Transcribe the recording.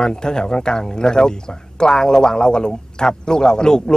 แถวๆกลางๆนี่น่าจะดีกว่า กลางระหว่างเรากับหลุม ครับ ลูกเรากับ ลูก